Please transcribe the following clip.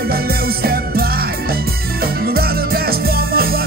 A little step back. You're the best form of.